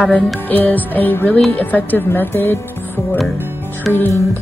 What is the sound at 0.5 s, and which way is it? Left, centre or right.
Music, left.